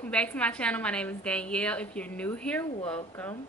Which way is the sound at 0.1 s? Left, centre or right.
Centre.